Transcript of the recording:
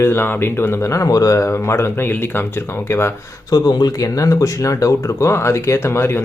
எழுதலாம் அப்படின்ட்டு வந்து நம்ம ஒரு மாடல் வந்து எழுதி காமிச்சிருக்கோம். ஓகேவா? ஸோ இப்போ உங்களுக்கு என்னென்ன கொஸ்டின்லாம் டவுட் இருக்கோ அதுக்கேற்ற மாதிரி வந்து.